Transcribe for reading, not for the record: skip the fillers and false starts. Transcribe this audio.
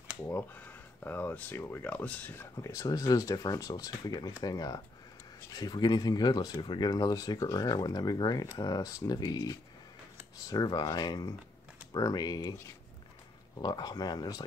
Foil. Let's see what we got. Let's see. Okay, so this is different. So let's see if we get anything. See if we get anything good. Let's see if we get another secret rare. Wouldn't that be great? Snivy, Servine, Burmy. Oh man, there's like